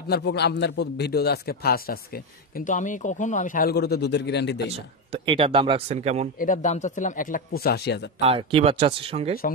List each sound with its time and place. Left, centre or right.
0.1 s speech: left
4.6 s speech: centre
6.4 s speech: left
8.2 s speech: right